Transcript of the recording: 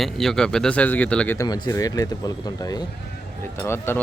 ఈ యొక్క పెద్ద సైజు గీతలకైతే మంచి రేట్లు అయితే పలుకుతుంటాయి. తర్వాత.